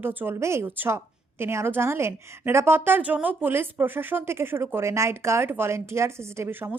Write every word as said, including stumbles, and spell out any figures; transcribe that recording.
চলবে এই উৎসব। তিনি আরও জানালেন, নিরাপত্তার জন্য পুলিশ প্রশাসন থেকে শুরু করে night guard, volunteer, CCTV সমস্ত।